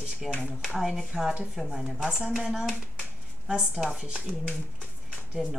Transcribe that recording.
Ich gerne noch eine Karte für meine Wassermänner. Was darf ich Ihnen denn